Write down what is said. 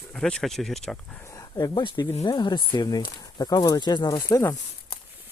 Гречка чи гірчак. Як бачите, він не агресивний. Така величезна рослина.